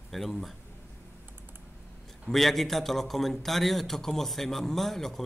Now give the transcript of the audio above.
Menos mal. Voy a quitar todos los comentarios. Esto es como C++. Los